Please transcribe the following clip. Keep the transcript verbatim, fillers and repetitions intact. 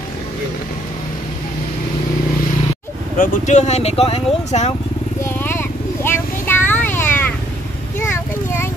Rồi buổi trưa hai mẹ con ăn uống sao? Dạ, gì ăn cái đó à, chứ không có như ở.